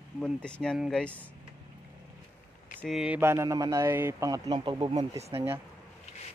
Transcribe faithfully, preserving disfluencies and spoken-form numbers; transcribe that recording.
Buntis niyan guys. Si Ivana naman ay pangatlong pagbubuntis na niya.